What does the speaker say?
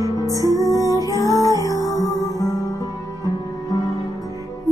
드려요.